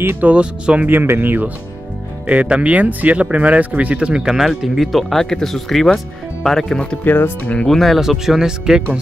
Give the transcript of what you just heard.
Y todos son bienvenidos. También, si es la primera vez que visitas mi canal, te invito a que te suscribas para que no te pierdas ninguna de las opciones que